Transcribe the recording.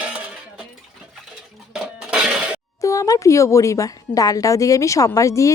তো আমার প্রিয় পরিবার, ডালটা ওদিকে আমি সম্বাস দিয়ে।